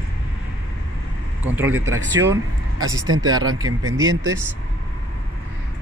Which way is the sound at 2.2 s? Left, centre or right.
Right.